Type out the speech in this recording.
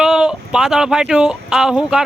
પાતાળ ફાટ્યું, આ શું કારણ?